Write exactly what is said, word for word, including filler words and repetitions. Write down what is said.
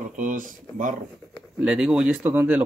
Todo es barro. Le digo, ¿y esto dónde lo